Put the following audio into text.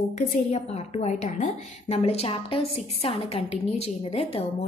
Focus area പാർട്ടുമായിട്ടാണ്. നമ്മൾ chapter 6 ആണ് continue ചെയ്യുന്നത്, തെർമോ.